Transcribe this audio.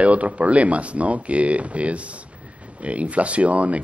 Otros problemas, ¿no? Que es inflación,